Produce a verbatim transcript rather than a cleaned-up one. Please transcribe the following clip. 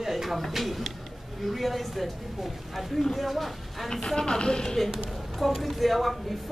I have been, you realize that people are doing their work and some are going even to complete their work before.